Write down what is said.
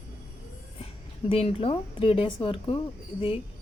దీంట్లో 3 డేస్ వరకు ఇది.